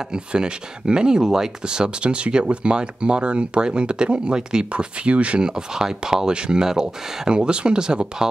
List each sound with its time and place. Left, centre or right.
0.1 s speech: right
1.7 s speech: right
4.7 s speech: right
5.4 s speech: right